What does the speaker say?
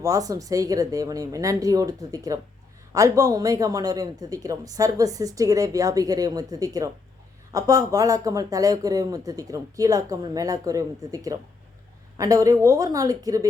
வாசம் செய்கிற தேவனையும் நன்றியோடு துதிக்கிறோம். அல்பா ஒமேகாமானவரையும் துதிக்கிறோம். சர்வ சிருஷ்டிகரே வியாபிகரையும் துதிக்கிறோம். அப்பா, வாழாக்காமல் தலையக்குறையும் துதிக்கிறோம். கீழாக்காமல் மேலாக்குறையும் துதிக்கிறோம். ஆண்டவரே, ஒவ்வொரு நாளும் கிருபை.